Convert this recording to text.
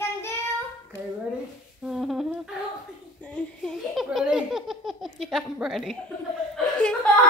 Can do. Okay, ready? Mm-hmm. Ready? Yeah, I'm ready.